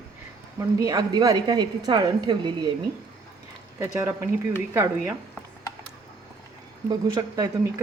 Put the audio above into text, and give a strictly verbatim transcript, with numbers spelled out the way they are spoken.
म्हणून ही अगदी बारीक आहे ती चाळण ठेवलेली आहे मी, त्याच्यावर आपण ही प्युरी काढूया. बघू शकताय तुम्ही.